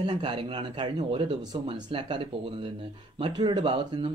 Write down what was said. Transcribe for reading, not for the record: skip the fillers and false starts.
എന്തെല്ലാം കാര്യങ്ങളാണ് കഴിഞ്ഞ ഓരോ ദിവസവും മനസ്സിലാക്കാതെ പോകുന്നതെന്ന് മറ്റുള്ളവരുടെ ഭാഗത്തു നിന്നും.